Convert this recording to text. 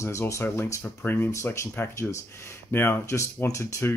And there's also links for premium selection packages. Now, just wanted to